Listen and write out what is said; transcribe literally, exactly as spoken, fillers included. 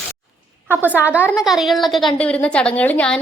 അപ്പോൾ സാധാരണ കറികളിലൊക്കെ കണ്ടുവരുന്ന ചടങ്ങുകൾ ഞാൻ.